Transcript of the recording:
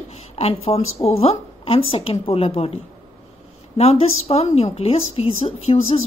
and forms ovum and second polar body. Now this sperm nucleus fuses